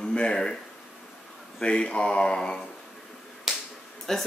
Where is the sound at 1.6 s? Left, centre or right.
Centre.